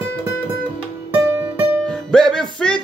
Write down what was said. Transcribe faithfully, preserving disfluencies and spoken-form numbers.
Baby, fix.